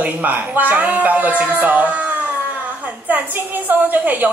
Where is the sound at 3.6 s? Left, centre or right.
Right.